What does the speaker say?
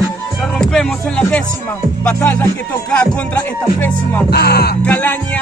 Lo rompemos en la décima batalla que toca contra esta pésima calaña.